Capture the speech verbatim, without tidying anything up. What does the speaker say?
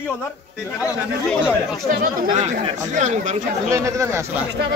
Yiyorlar.